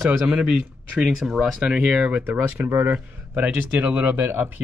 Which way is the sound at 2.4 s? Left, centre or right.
Right.